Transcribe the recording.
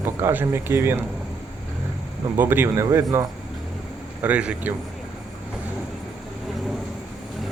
Покажемо, який він. Ну, бобрів не видно, рижиків.